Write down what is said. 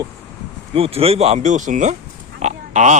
너 드라이버 안 배웠었나?